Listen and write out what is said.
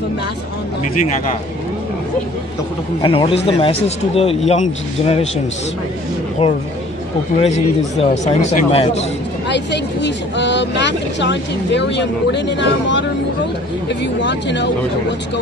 Math online. And what is the message to the young generations for popularizing this science and maths? I think math and science is very important in our modern world. If you want to know what's going